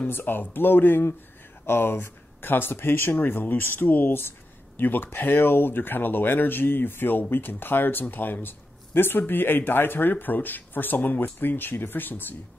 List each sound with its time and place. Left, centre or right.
0.1 s speech: left